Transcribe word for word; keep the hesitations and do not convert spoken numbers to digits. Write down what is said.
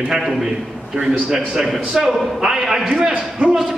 Heckle me during this next segment. So I, I do ask, who wants to